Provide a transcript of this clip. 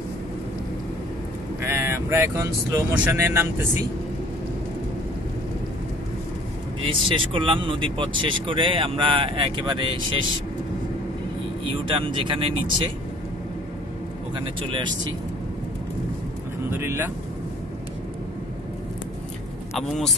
হ্যাঁ, আমরা এখন স্লো মোশনে নামতেছি। ব্রিজ শেষ করলাম, নদী পথ শেষ করে আমরা একেবারে শেষ ইউটার্ন যেখানে নিচ্ছে ওখানে চলে আসছি। আলহামদুলিল্লাহ। আবু মুসা।